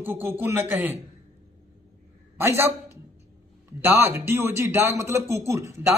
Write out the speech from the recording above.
कुकुर न कहें। भाई साहब, dog, DOG, dog मतलब कुकुर, डॉग।